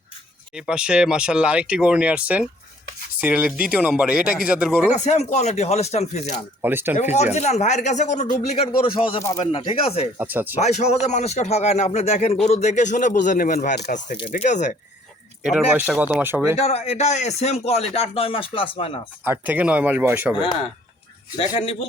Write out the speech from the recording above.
এই পাশে মাশাআল্লাহ আরেকটি গরু নিয়ে আসছেন সিরিয়ালের দ্বিতীয় নম্বরে। এটা কি জাতের গরু? এটা সেম কোয়ালিটি, হলস্টাইন ফ্রিজিয়ান। এবং হলস্টাইন ফ্রিজিয়ান। অরিজিনাল, ভাইয়ের কাছে কোনো ডুপ্লিকেট গরু সহজে পাবেন না, ঠিক আছে? আচ্ছা আচ্ছা। ভাই সহজে মানুষকে ঠকায় না। আপনি দেখেন, গরু দেখে শুনে বুঝে নেবেন ভাইয়ের কাছ থেকে, ঠিক আছে? এটার বয়সটা কত মাস হবে? এটা সেম কোয়ালিটি, 8-9 মাস প্লাস মাইনাস। 8 থেকে 9 মাস বয়স হবে। হ্যাঁ, দেখেন নিপুল।